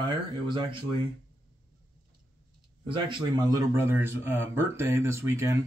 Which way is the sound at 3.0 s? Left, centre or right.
Centre.